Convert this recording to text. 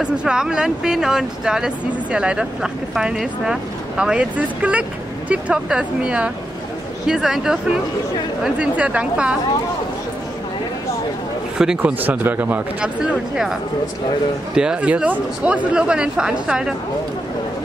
Aus dem Schwabenland bin und da das dieses Jahr leider flach gefallen ist, ne, haben wir jetzt das Glück, tipptopp, dass wir hier sein dürfen und sind sehr dankbar. Für den Kunsthandwerkermarkt. Absolut, ja. Der jetzt großes Lob an den Veranstalter.